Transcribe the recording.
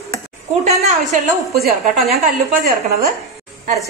കൂട്ടാൻ ആവശ്യമുള്ള ഉപ്പ് ചേർക്കാം കേട്ടോ. ഞാൻ കല്ലുപ്പ ചേർക്കണത്. അരച്ച്.